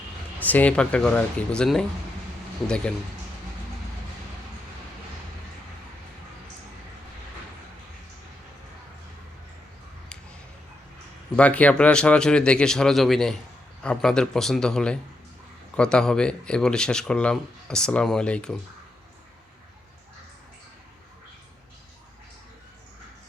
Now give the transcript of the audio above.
Semi পাক্কা ঘর আর কি, বুঝেন নাই? দেখেন বাকি আপনারা সরাসরি দেখে সরজমিনে আপনাদের পছন্দ হলে কথা হবে, এ বলে শেষ করলাম। আসসালামু আলাইকুম।